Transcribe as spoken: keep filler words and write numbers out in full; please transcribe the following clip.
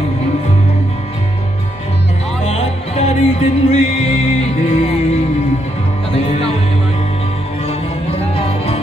But Daddy didn't really care.